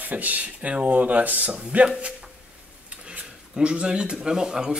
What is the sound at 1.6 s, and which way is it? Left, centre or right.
Speech, right.